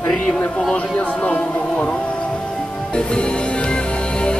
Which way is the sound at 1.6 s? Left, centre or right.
Centre.